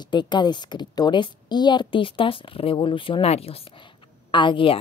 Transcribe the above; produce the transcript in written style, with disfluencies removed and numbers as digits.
De Escritores y Artistas Revolucionarios, Aguiar.